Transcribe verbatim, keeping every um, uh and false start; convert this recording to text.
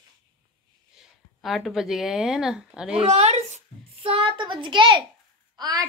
आठ बज गए हैं ना। अरे और सात बज गए। आठ।